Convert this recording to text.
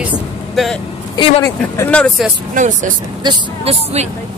Anybody notice this? Notice this. This sleek.